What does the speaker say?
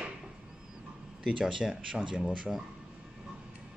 对角线上紧螺栓。